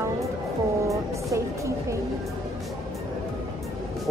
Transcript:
For safekeeping.